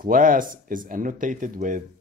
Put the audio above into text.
Class is annotated with.